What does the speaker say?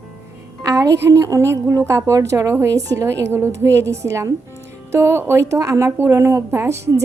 আর এখানে অনেকগুলো কাপড় জড়ো হয়েছিল, এগুলো ধুয়ে দিছিলাম। তো ওই তো আমার পুরনো অভ্যাস।